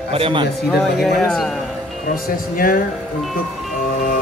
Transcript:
Pariaman. Asimilasi dan bagaimana sih prosesnya untuk